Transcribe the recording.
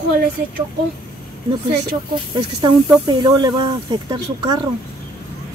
Se chocó. No, pues, se chocó. Es que está un tope y luego le va a afectar su carro.